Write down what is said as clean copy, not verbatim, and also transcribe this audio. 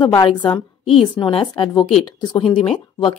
The bar exam is known as advocate, जिसको हिंदी में वकील।